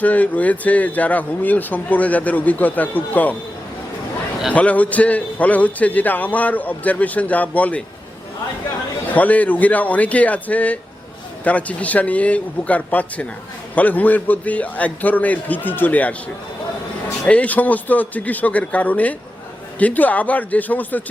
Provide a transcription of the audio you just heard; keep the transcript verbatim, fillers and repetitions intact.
রয়েছে যারা হোমিও সম্পর্কে যাদের অভিজ্ঞতা খুব কম, ফলে হচ্ছে ফলে হচ্ছে যেটা আমার অবজারভেশন যা বলে, ফলে রুগীরা অনেকেই আছে তারা চিকিৎসা নিয়ে উপকার পাচ্ছে না, ফলে হোমিওর প্রতি এক ধরনের ভীতি চলে আসে এই সমস্ত চিকিৎসকের কারণে। কিন্তু আবার যে সমস্ত।